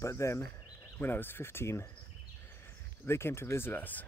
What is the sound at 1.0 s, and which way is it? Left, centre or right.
Speech, left.